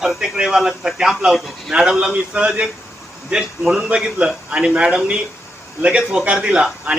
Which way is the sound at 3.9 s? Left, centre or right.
Centre.